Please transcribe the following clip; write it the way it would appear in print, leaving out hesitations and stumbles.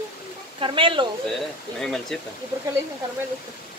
Carmelo. Sí, me dicen Melchita. ¿Y por qué le dicen Carmelo usted?